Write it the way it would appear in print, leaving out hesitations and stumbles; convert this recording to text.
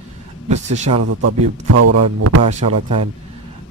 باستشارة الطبيب فورا مباشرة.